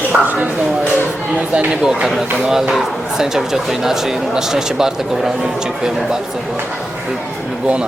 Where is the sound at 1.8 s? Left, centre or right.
Centre.